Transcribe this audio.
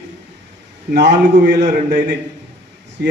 4002 అయినాయి.